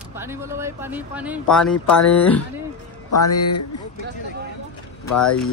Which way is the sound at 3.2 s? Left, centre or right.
Left.